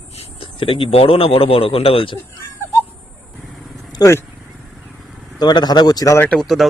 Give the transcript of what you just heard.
সেটা কি বড় না বড় বড়, কোনটা বলছো? ওই তোমার একটা ধাঁধা করছি, ধাঁধার একটা উত্তর দাও।